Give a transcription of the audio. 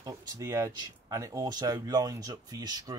up to the edge, and it also lines up for your screw.